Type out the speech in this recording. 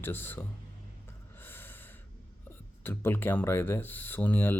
Features, triple camera ಇದೆ. ಸೋನಿಯಲ್.